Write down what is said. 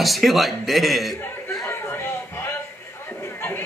She like dead.